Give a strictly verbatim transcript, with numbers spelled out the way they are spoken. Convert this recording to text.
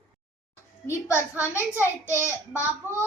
నీ పర్ఫార్మెన్స్ అయితే బాబు.